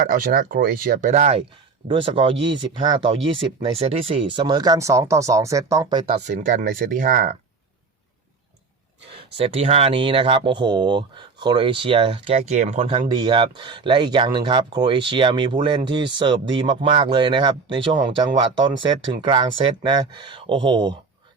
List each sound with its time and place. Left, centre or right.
0.0 s speech: right
9.4 s speech: right